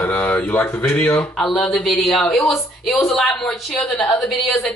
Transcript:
You like the video? I love the video. It was a lot more chill than the other videos that